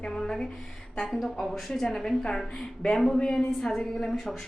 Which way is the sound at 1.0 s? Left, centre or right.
Centre.